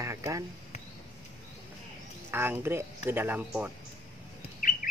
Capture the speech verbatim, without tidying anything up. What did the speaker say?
Pindahkan anggrek ke dalam pot.